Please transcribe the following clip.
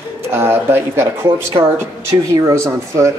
But you've got a corpse cart, 2 heroes on foot.